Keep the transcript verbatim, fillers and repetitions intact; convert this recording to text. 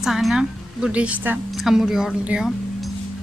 Tane. Burada işte hamur yoğruluyor.